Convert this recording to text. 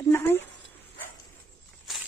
Na ay.